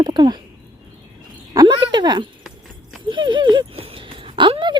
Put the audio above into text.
பக்கம் வா. அம்மா கிட்ட வா. அம்மா.